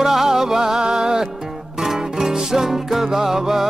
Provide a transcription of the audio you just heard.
Brava se'n quedava.